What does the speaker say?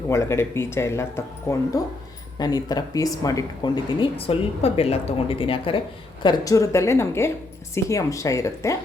ಒಳಗಡೆ ಬೀಜ ಎಲ್ಲ ತಕ್ಕೊಂಡು ನಾನು ಈ ಥರ ಪೀಸ್ ಮಾಡಿಟ್ಕೊಂಡಿದ್ದೀನಿ. ಸ್ವಲ್ಪ ಬೆಲ್ಲ ತೊಗೊಂಡಿದ್ದೀನಿ, ಯಾಕಂದರೆ ಖರ್ಜೂರದಲ್ಲೇ ನಮಗೆ ಸಿಹಿ ಅಂಶ ಇರುತ್ತೆ.